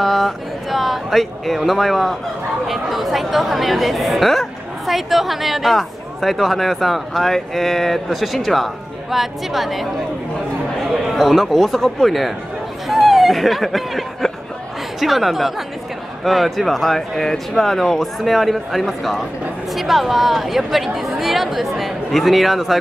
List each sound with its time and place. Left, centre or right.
0.0 s speech: centre
11.1 s speech: centre